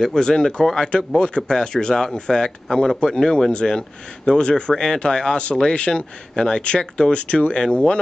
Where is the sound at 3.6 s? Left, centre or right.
Centre.